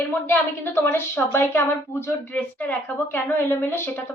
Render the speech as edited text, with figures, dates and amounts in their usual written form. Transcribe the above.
এর মধ্যে আমি কিন্তু তোমাদের সবাইকে আমার পুজোর ড্রেসটা দেখাবো, কেন এলোমেলো সেটা।